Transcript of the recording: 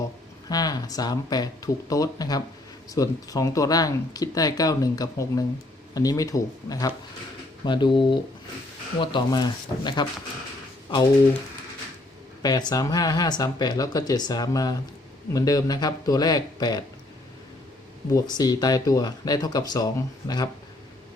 5 3 8 ถูกโต๊ดนะครับ ส่วน 2 ตัวล่างคิดได้ 91 กับ 61 อันนี้ไม่ถูกนะครับ มาดู งวดต่อมานะครับ เอา 8 3 5 5 3 8 แล้วก็ 7 3 มาเหมือนเดิมนะครับ ตัวแรก 8 บวก 4 ตายตัวได้เท่ากับ 2 นะครับ